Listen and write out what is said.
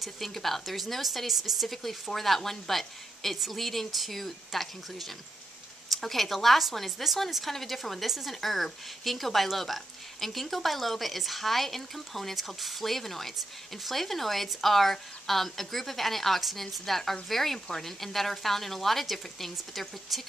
To think about. There's no study specifically for that one, but it's leading to that conclusion. Okay, the last one is, this one is kind of a different one. This is an herb, Gingko biloba. And Ginkgo biloba is high in components called flavonoids. And flavonoids are a group of antioxidants that are very important and that are found in a lot of different things, but they're